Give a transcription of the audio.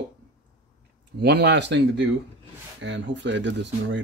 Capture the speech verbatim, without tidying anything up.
One last thing to do, and hopefully I did this in the right